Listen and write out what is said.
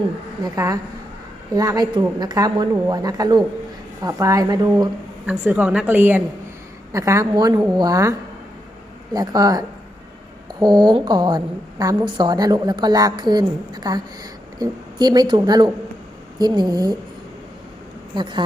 นะคะ ลากให้ถูกนะคะม้วนหัวนะคะลูกต่อไปมาดูหนังสือของนักเรียน นะคะม้วนหัว แล้วก็ โค้งก่อนตามลูกศรนะลูกแล้วก็ลากขึ้นนะคะ จิ้มไม่ถูกนะลูกจิ้มอย่างนี้ นะคะ